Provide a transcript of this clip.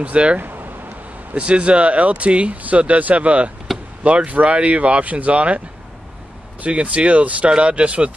There. This is a LT, so it does have a large variety of options on it. So you can see it'll start out just with